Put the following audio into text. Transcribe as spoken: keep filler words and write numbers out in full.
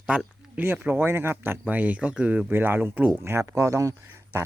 ตัดเรียบร้อยนะครับ ตัดใบก็คือเวลาลงปลูกนะครับ ก็ต้องตัด